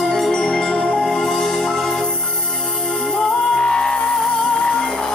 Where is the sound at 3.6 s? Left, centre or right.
Left.